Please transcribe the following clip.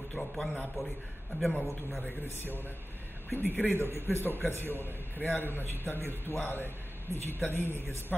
Purtroppo a Napoli abbiamo avuto una regressione. Quindi credo che questa occasione, creare una città virtuale di cittadini che